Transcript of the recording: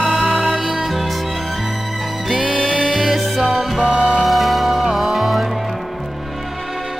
Allt det som var.